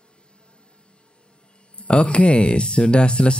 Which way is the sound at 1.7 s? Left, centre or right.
Left.